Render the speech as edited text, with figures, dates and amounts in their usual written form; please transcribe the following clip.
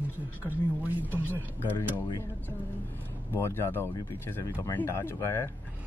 गर्मी हो गई एकदम से, गर्मी हो गई बहुत ज़्यादा होगी। पीछे से भी कमेंट आ चुका है।